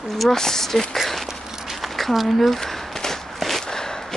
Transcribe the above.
Rustic, kind of.